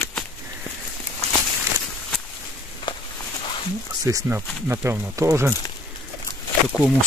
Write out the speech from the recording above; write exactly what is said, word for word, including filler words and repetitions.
Ну, сись, напевно, теж в такому.